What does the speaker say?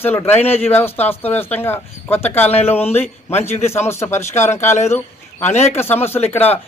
Drainage వ్యవస్థ అస్తవ్యస్తంగా కొత్త కాలనీలో ఉంది. మంచినీటి సమస్య పరిష్కారం కాలేదు. అనేక సమస్యలు ఇక్కడ.